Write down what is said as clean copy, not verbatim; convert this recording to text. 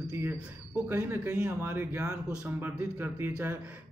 है, वो कहीं ना कहीं हमारे ज्ञान को संवर्धित करती है, चाहे।